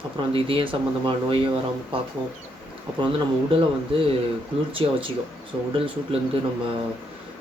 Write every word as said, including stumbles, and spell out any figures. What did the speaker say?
அப்புறம் வந்து இதயம் சம்மந்தமான நோயே வராமல் பார்க்கும். அப்புறம் வந்து நம்ம உடலை வந்து குளிர்ச்சியாக வச்சுக்கும். ஸோ உடல் சூட்லேருந்து நம்ம.